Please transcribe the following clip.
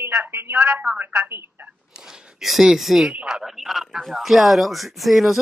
Y la señora son rescatistas. Sí, sí. Claro, sí, nosotros.